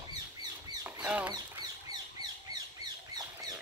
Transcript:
آه.